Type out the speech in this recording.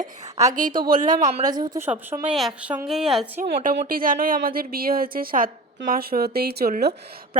আগেই তো বললাম আমরা যেহেতু সবসময় একসঙ্গেই আছি, মোটামুটি জানোই আমাদের বিয়ে হয়েছে 7 মাস হতেই চললো।